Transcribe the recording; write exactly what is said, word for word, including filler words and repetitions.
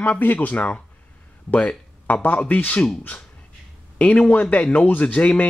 My vehicles now, but about these shoes, anyone that knows a J-Man,